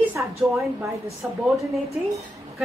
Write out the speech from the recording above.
These are joined by the subordinating